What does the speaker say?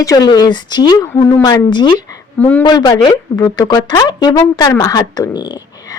চলে এসেছি হনুমানজির মঙ্গলবারের ব্রতকথা এবং তার মাহাত্ম্য নিয়ে।